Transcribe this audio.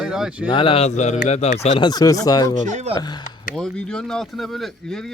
Hayır, şey Ne alakası var Bülent abi, sana söz sahibi ol. Yok, şey var. O videonun altına böyle ileri.